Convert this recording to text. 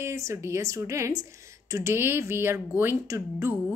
So dear students, today we are going to do